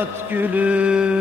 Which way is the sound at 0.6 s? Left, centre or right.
Right.